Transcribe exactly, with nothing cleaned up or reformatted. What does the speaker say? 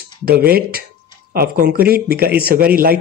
The weight of concrete because it's a very light.